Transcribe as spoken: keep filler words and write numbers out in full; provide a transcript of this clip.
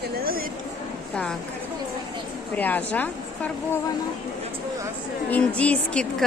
Так, пряжа фарбована. Індійські.